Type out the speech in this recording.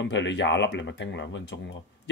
咁譬如你20粒，你咪叮2分鐘咯。